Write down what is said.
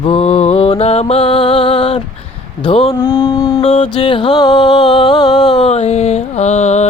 জীবন আমার ধন্য যে হয়।